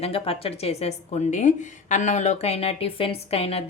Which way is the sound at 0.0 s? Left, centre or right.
Left.